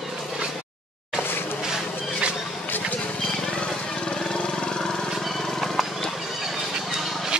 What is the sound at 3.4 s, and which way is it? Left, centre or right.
Vehicle, left.